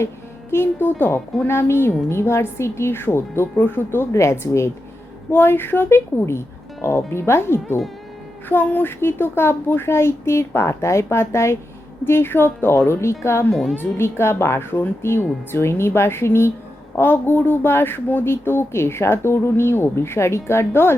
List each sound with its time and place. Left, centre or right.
0.5 s speech: left
4.1 s speech: left
13.5 s a woman's voice: centre
13.7 s speech: left